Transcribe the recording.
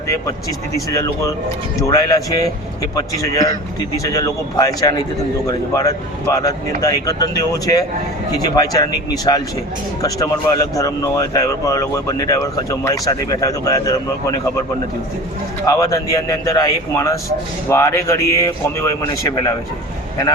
25થી 30 હજાર લોકો જોડાયેલા છે. એ 25,000થી 30,000 લોકો ભાઈચારાની રીતે ધંધો કરે છે. ભારતની અંદર એક જ ધંધો એવો છે કે જે ભાઈચારાની એક મિસાલ છે. કસ્ટમર પણ અલગ ધર્મનો હોય, ડ્રાઈવર પણ અલગ હોય, બંને ડ્રાઈવર જમવા એક સાથે બેઠા હોય તો કયા ધર્મનો હોય કોને ખબર પણ નથી હોતી. આવા ધંધાની અંદર આ એક માણસ વારે ઘડીએ કોમી વૈમનસ્ય ફેલાવે છે. એના.